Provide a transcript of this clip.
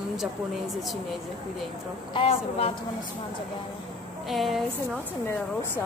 Un giapponese, cinese qui dentro. Ho provato, ma non si mangia bene. Se no c'è Mela Rossa.